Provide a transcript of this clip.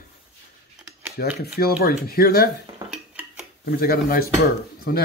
See, I can feel a burr. You can hear that? That means I got a nice burr. So now